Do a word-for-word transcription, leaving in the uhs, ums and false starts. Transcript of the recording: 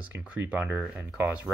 Can creep under and cause